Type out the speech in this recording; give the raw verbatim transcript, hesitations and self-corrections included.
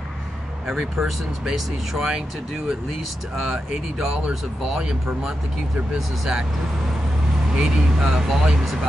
Every person's basically trying to do at least uh, eighty dollars of volume per month to keep their business active. eighty uh, volume is about